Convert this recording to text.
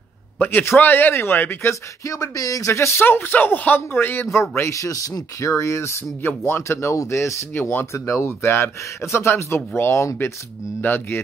But you try anyway, because human beings are just so, so hungry and voracious and curious, and you want to know this and you want to know that, and sometimes the wrong bits of nugget.